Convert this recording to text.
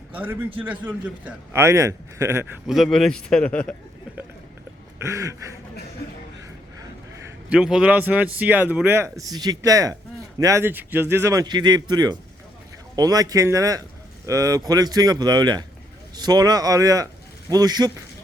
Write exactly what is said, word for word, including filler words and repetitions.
Garibin çilesi önce biter. Aynen. Bu da böyle işler. Dün fotoğraf sanatçısı geldi buraya. Sizi çektiler ya. Nerede çıkacağız, ne zaman çıkacağız deyip duruyor. Onlar kendilerine e, koleksiyon yapıyorlar öyle. Sonra araya buluşup.